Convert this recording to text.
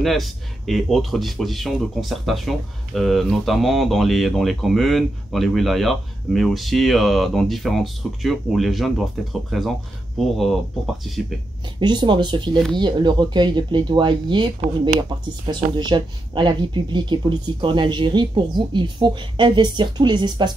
Jeunesse et autres dispositions de concertation, notamment dans les communes, dans les wilayas, mais aussi dans différentes structures où les jeunes doivent être présents pour participer. Mais justement, Monsieur Filali, le recueil de plaidoyer pour une meilleure participation de jeunes à la vie publique et politique en Algérie, pour vous, il faut investir tous les espaces.